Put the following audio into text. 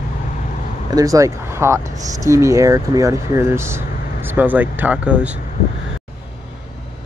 And there's like hot, steamy air coming out of here. There's smells like tacos.